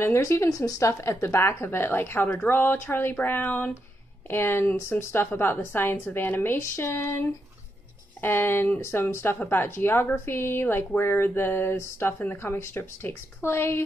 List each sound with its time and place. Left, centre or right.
0.0 s speech: left
0.5 s speech: left
1.2 s speech: left
6.6 s speech: left